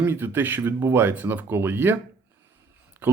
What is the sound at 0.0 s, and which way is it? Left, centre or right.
Speech, right.